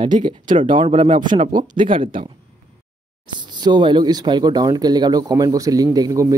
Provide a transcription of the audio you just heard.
है, ठीक है। चलो डाउनलोड वाला मैं ऑप्शन आपको दिखा देता हूँ। सो भाई लोग इस फाइल को डाउनलोड करने का आप लोग कमेंट बॉक्स से लिंक देखने को मिल।